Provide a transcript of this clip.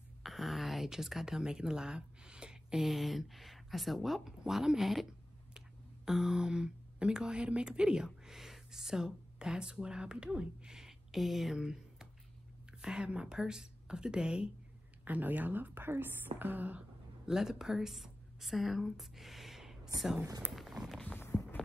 I just got done making the live and I said, well, while I'm at it, let me go ahead and make a video. So that's what I'll be doing. And I have my purse of the day. I know y'all love purse, leather purse sounds. So.